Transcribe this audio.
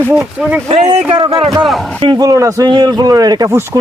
এই কারো কারো কারো, সুইমিং পুল না, সুইমিং পুল না, এটা ফুসকু।